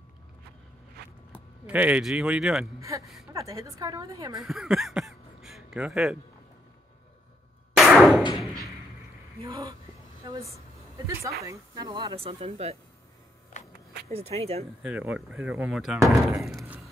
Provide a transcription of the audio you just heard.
Okay, AG, what are you doing? I'm about to hit this car door with a hammer. Go ahead. Yo, that was, it did something. Not a lot of something, but there's a tiny dent. Hit it one more time right there.